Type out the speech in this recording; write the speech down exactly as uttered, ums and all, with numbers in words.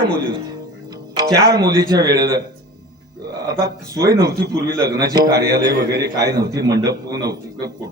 मुली होत्या. चार मुलीच्या वेळेला आता सोय नव्हती पूर्वी लग्नाची, कार्यालय वगैरे काय नव्हती, मंडप नव्हती.